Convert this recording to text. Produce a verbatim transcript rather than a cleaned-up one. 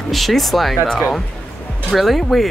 She's slaying That's though. Good. Really? Wait.